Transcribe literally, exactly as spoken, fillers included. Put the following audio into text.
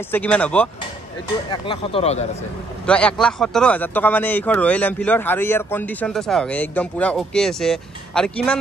কিমান হ'ব? এইটো এক লাখ সোতৰ হাজাৰ আছে। তো এক লাখ সোতৰ হাজাৰ টকা মানে এইখন ৰয়েল এনফিল্ডৰ। আৰু ইয়াৰ কণ্ডিশ্যনটো চাওক, একদম পূৰা অ'কে আছে। আৰু কিমান?